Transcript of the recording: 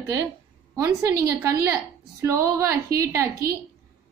Once நீங்கள் கல்லை ஸ்லோவாக ஹீட் ஆக்கி.